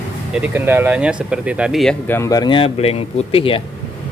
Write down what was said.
Jadi kendalanya seperti tadi ya, gambarnya blank putih ya.